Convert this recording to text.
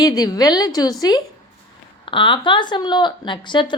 ఈ దివ్వెల్ని చూసి ఆకాశంలో నక్షత్ర.